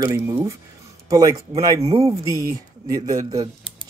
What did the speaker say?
Really move. But like when I move the